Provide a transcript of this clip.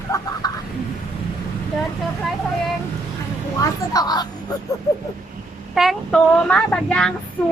เดินเซอร์ไพรส์ตัวเอง หัวสะดอก แต่งตัวมาแบบอย่างส